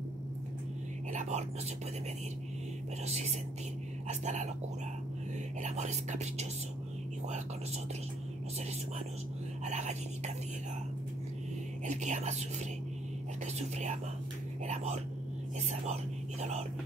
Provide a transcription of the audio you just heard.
El amor no se puede medir, pero sí sentir hasta la locura. El amor es caprichoso y juega con nosotros, los seres humanos, a la gallinica ciega. El que ama sufre, el que sufre ama. El amor es amor y dolor.